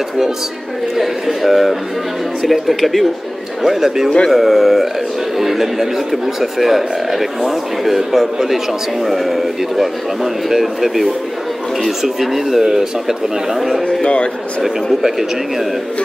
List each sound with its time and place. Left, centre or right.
0.9 s speech: centre
3.6 s speech: centre
13.8 s a man's voice: left
15.0 s speech: centre